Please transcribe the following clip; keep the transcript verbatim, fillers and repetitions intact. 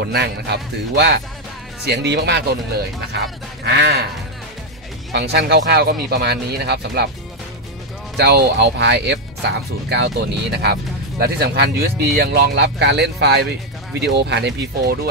คนนั่งนะครับ ถือว่า เสียงดีมากๆตัวหนึ่งเลยนะครับอ่า ฟังก์ชันคร่าวๆก็มีประมาณนี้นะครับสำหรับ เจ้า Alpine เอฟ สามศูนย์เก้า ตัวนี้นะครับ และที่สำคัญ ยู เอส บี ยังรองรับการเล่นไฟล์วิดีโอผ่าน เอ็ม พี โฟร์ ด้วย